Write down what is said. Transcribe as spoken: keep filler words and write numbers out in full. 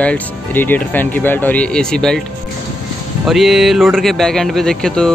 Belts, radiator fan की belt और ये एसी बेल्ट। और ये लोडर के बैक एंड पे देखें तो।